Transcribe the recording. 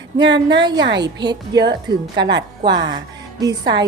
งานหน้าใหญ่เพชรเยอะถึงกะรัตกว่า ดีไซน์